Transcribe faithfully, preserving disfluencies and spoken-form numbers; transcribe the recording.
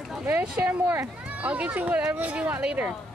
Let's share more. I'll get you whatever you want later.